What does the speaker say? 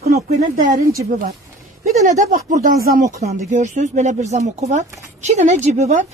Knopka ilə dərin cibi var. Bir dənə də bax buradan zamoklandı. Görürsünüz, belə bir zamoku var. 2 dənə cibi var.